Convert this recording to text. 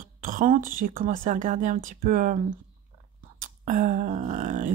30, j'ai commencé à regarder un petit peu.